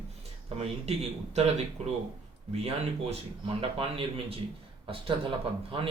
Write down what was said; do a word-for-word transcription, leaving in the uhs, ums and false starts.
తమ ఇంటికి ఉత్తర దిక్కులో బియ్యాన్ని పోసి మండపాన్ని నిర్మించి అష్టదళ పద్మాన్ని.